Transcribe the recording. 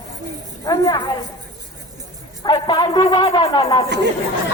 आणि आहे. काय पांडू बाबा ना नातू.